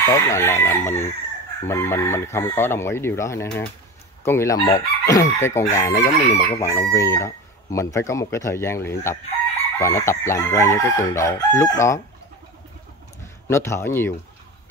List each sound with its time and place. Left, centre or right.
0.0 s crowing: centre
13.5 s crowing: centre